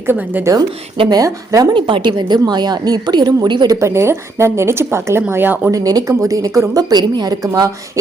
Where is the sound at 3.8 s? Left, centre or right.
Right.